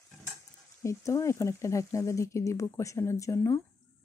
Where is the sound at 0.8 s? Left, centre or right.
Left.